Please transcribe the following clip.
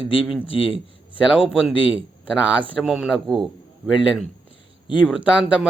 దీవించి సెలవు పొంది తన ఆశ్రమమునకు వెళ్ళెను. ఈ వృత్తాంతం.